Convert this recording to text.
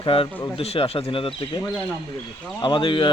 দেখার উদ্দেশ্যে আসা ঝিনাইদহ থেকে। আমাদের।